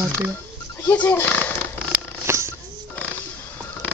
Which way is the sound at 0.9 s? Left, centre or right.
Left.